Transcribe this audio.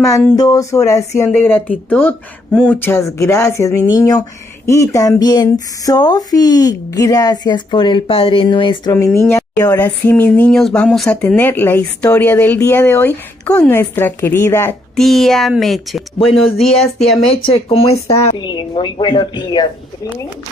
Mandó su oración de gratitud. Muchas gracias, mi niño. Y también Sofi, gracias por el Padre Nuestro, mi niña. Y ahora sí, mis niños, vamos a tener la historia del día de hoy con nuestra querida tía Meche. Buenos días, tía Meche, ¿cómo está? Sí, muy buenos días. Sí.